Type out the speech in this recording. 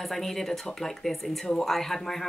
I needed a top like this until I had my hands